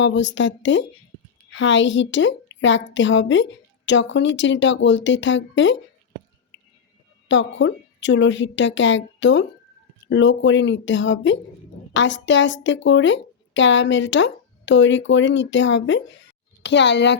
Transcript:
অবস্থাতে হাই হিটে রাখতে হবে। যখনই চিনিটা গলতে থাকবে তখন চুলোর হিটটাকে একদম লো করে নিতে হবে। আস্তে আস্তে করে ক্যারামেলটা তৈরি করে নিতে হবে। খেয়াল রাখ।